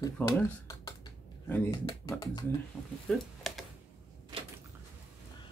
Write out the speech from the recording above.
Two colors. And these buttons there. Okay, good.